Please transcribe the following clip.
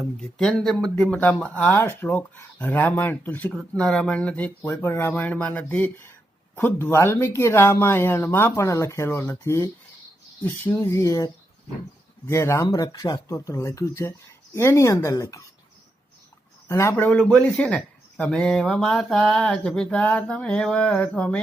જીતેન્દ્ર બુદ્ધિમતામ. આ શ્લોક રામાયણ, તુલસીકૃતના રામાયણ નથી, કોઈ પણ રામાયણમાં નથી, ખુદ વાલ્મીકી રામાયણમાં પણ લખેલો નથી. એ શિવજીએ જે રામ રક્ષા સ્તોત્ર લખ્યું છે એની અંદર લખ્યું છે. અને આપણે ઓલું બોલી છે ને, તમેવ માતા ચ પિતા તમેવ ત્વમે.